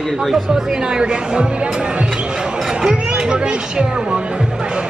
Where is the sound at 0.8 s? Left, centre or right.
Right.